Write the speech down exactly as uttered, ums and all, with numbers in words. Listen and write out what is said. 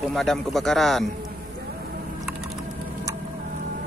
Pemadam kebakaran.